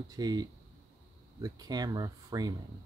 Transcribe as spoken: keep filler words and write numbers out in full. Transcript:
The camera framing.